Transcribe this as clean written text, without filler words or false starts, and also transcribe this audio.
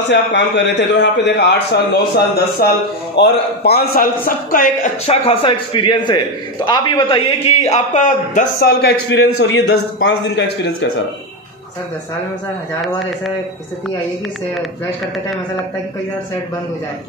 से आप काम कर रहे थे, तो यहाँ पे देखा 8 साल, 9 साल, 10 साल और 5 साल, सबका एक अच्छा खासा एक्सपीरियंस है। तो आप ये बताइए कि आपका 10 साल का एक्सपीरियंस और ये 10-5 दिन का एक्सपीरियंस कैसा रहा? सर 10 साल में सर हज़ार बार ऐसा स्थिति आई है कि फ्लैश करते टाइम ऐसा लगता है कि कई बार सेट बंद हो जाए।